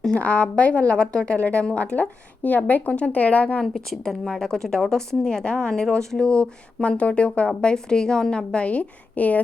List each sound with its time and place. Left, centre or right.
0.1 s a woman's voice: left
3.7 s a woman's voice: centre; by 9.4 s left